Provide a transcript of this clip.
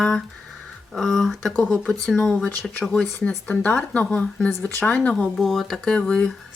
Такого поціновувача чогось нестандартного, незвичайного, бо таке ви